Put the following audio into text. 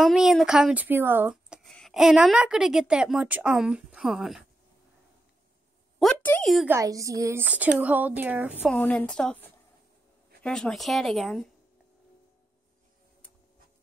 Tell me in the comments below. And I'm not going to get that much, hold on. What do you guys use to hold your phone and stuff? There's my cat again.